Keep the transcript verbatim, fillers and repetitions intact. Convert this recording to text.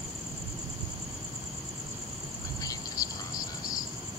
Repeat this process.